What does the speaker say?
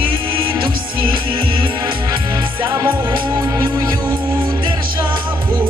Звідусіль за могутнюю державу.